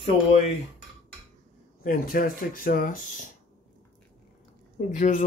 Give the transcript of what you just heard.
Soy fantastic sauce. We'll drizzle.